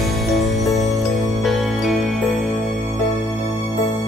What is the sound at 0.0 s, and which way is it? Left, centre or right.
Music, centre.